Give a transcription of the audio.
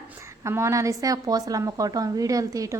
ఆ మోనాలిసా పూసలు అమ్ముకోవటం, వీడియోలు తీయటం.